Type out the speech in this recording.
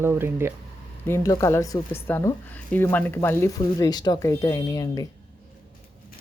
Over India. దీంట్లో colours చూపిస్తాను. ఇవి మనకి మళ్ళీ ఫుల్ రీస్టాక్ అయితే అయినాయండి.